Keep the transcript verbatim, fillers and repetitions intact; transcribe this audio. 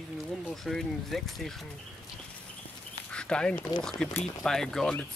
Diesem wunderschönen sächsischen Steinbruchgebiet bei Görlitz.